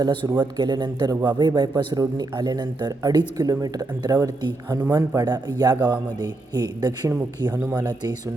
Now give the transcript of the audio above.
सुरुवात केल्यानंतर Huawei bypass रोडनी आल्यानंतर 2.5 किलोमीटर अंतरावरती हनुमानपाडा या गावामध्ये हे दक्षिणमुखी हनुमानाचे सुंदर.